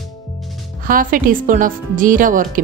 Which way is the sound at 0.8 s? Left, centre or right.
Right.